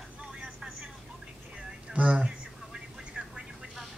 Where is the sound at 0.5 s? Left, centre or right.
Right.